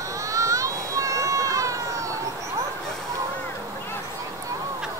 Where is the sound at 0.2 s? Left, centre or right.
Right.